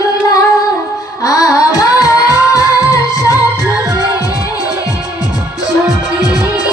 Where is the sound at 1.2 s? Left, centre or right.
Left.